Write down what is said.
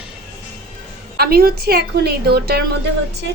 আমি হচ্ছে এখন এই ডোটার মধ্যে হচ্ছে